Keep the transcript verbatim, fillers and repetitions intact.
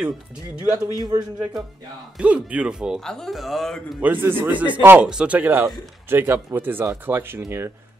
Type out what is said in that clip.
Do you, do you got the Wii U version, Jacob? Yeah. You look beautiful. I look ugly. Where's this? Where's this? Oh, so check it out. Jacob with his uh, collection here.